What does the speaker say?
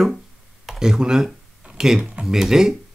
Es una que me dé.